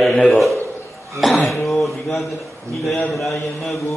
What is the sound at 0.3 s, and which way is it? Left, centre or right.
Mantra, centre.